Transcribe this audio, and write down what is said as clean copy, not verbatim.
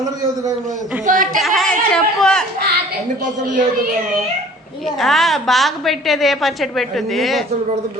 చెప్పు. అన్ని పచ్చళ్ళు చేస్తున్నామ్మా. బాగా పెట్టేది ఏ పచ్చడి పెట్టుద్ది? పచ్చళ్ళు పెడితే.